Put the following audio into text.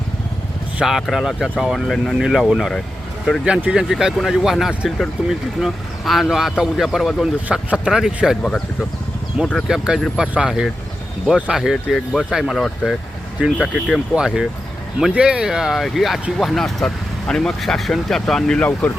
6:11ला त्याचा ऑनलाईन निलाव होणार आहे. तर ज्यांची ज्यांची काय कोणाची वाहनं असतील तर तुम्ही तिथनं आता उद्या परवा 2 दिवस 17 रिक्षा आहेत बघा तिथं. मोटर कॅब काहीतरी 5-6 आहेत, बस आहेत, एक बस आहे मला वाटतं आहे, 3 चाकी टेम्पो आहे. म्हणजे ही अशी वाहनं असतात आणि मग शासन त्याचा निलाव करतं.